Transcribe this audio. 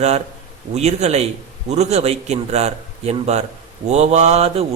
உயிர்களை உருக வைக்கின்றார் என்பார். ஓவாது.